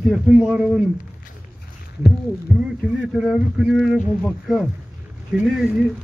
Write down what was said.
Этиэхпин баҕарабын, бу бүгүн кини төрөөбүт күнүгэр эрэ буолбакка, кини.